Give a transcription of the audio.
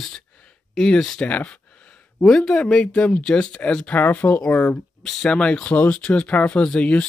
Eda's staff, wouldn't that make them just as powerful or semi-close to as powerful as they used